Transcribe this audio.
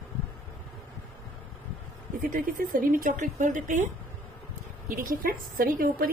इसी तरीके से सभी में चॉकलेट भर देते हैं। ये देखिए फ्रेंड्स, सभी के ऊपर।